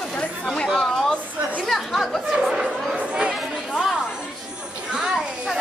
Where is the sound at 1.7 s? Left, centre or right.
Centre.